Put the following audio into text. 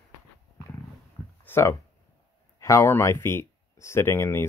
So, how are my feet sitting in these